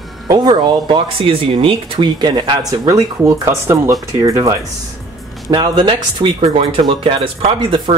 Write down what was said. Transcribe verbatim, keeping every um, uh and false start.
Overall, Boxee is a unique tweak and it adds a really cool custom look to your device. Now, the next tweak we're going to look at is probably the first